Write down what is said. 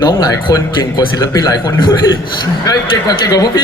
น้องหลายคนเก่งกว่าศิลปินหลายคนด้วยเฮ้ยเก่งกว่าพวกพี่。